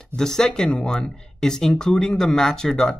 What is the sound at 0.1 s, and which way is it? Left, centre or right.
Speech, centre.